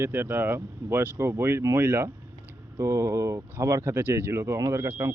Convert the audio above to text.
যেতে একটা বয়স্ক মহিলা তো খাবার খেতে চেয়েছিল, তো আমাদের কাছে তখন।